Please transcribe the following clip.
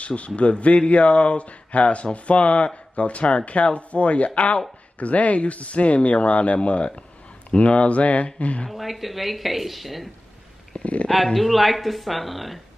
Shoot some good videos, have some fun, gonna turn California out, because they ain't used to seeing me around that mud. You know what I'm saying? I like the vacation. Yeah. I do like the sun.